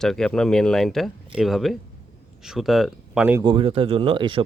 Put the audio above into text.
আর কি আপনার মেন লাইনটা এভাবে সুতা পানির গভীরতার জন্য এইসব।